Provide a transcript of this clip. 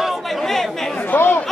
Like Mad Max.